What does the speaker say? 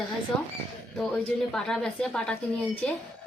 দেখাইছ। তো ওই জন্য পাটা বেচে পাটা কিনে আনছে।